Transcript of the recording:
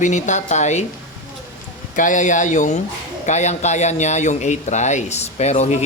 Ni tatay, kayang-kaya niya yung 8 rice. Pero